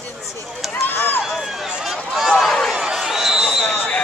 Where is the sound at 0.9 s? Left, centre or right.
Left.